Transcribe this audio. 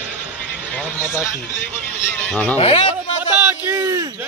भारत माता की। हाँ। भारत माता की।